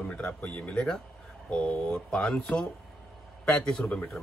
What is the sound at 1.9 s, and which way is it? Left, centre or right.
Speech, centre.